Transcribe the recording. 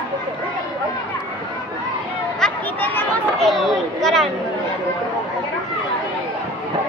Aquí tenemos el cráneo.